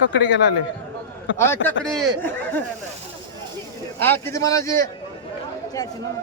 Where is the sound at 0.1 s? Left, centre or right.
Left.